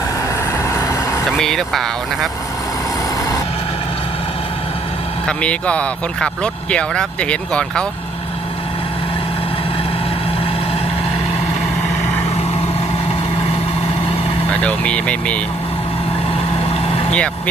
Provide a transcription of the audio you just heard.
จะมีหรือเปล่านะครับ ถ้ามีก็คนขับรถเกี่ยวนะครับ จะเห็นก่อนเขา เดี๋ยวมีไม่มี เงียบ